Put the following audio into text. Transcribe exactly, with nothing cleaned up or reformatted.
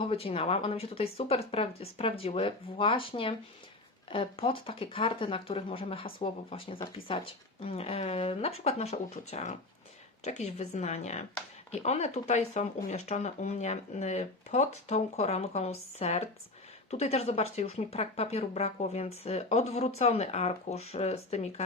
Powycinałam. One mi się tutaj super sprawdziły właśnie pod takie karty, na których możemy hasłowo właśnie zapisać na przykład nasze uczucia, czy jakieś wyznanie. I one tutaj są umieszczone u mnie pod tą koronką z serc. Tutaj też zobaczcie, już mi papieru brakło, więc odwrócony arkusz z tymi kartami.